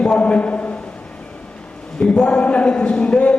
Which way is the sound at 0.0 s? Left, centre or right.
Left.